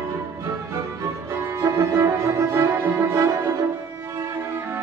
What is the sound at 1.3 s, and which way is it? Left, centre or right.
Music, right.